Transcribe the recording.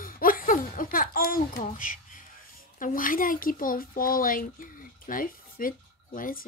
Oh gosh. Why do I keep on falling? Can I fit? What is